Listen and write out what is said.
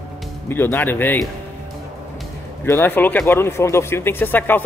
Milionário, velho. O milionário falou que agora o uniforme da oficina tem que ser essa calça.